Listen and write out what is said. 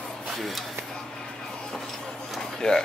Yeah.